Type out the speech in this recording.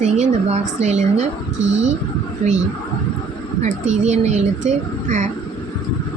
இந்த பாக்ஸில் எழுதுங்க. கி ரி. அடுத்து இது என்ன எழுத்து? அ.